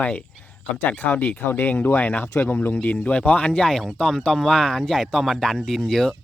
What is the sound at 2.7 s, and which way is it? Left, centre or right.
Speech, left.